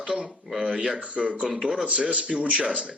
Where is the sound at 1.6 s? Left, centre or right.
Right.